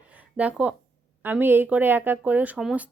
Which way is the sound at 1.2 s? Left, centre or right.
Right.